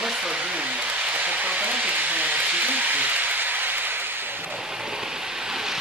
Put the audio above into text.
Messo a giugno e fortunatamente si sono mossi tutti.